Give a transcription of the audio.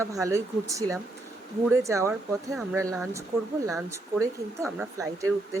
ভালোই ঘুরছিলাম। ঘুরে যাওয়ার পথে আমরা লাঞ্চ করব, লাঞ্চ করে কিন্তু আমরা ফ্লাইটের উদ্দেশ্যে।